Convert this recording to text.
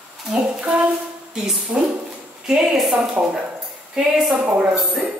3/4 teaspoon KSM powder. KSM powder வந்து